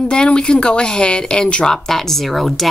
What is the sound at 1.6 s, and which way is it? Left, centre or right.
A woman's voice, centre.